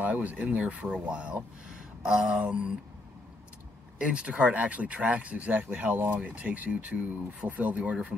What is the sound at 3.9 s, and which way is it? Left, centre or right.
Speech, centre.